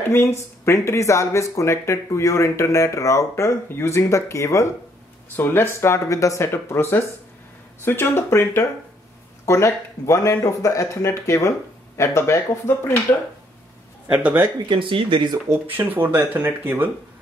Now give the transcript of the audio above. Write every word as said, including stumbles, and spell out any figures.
That means printer is always connected to your internet router using the cable. So let's start with the setup process. Switch on the printer, connect one end of the Ethernet cable at the back of the printer. At the back we can see there is an option for the Ethernet cable.